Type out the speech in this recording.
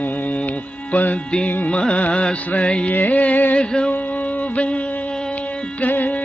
பதிமாஸ்ரயேகம்.